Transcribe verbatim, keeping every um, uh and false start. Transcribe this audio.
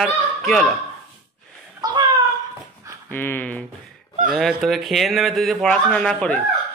আর কি হলো? হুম, তোকে খেয়ে নেবে তুই যদি পড়াশোনা না করিস।